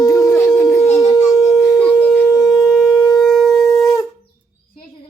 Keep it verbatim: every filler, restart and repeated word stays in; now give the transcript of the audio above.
শেষ।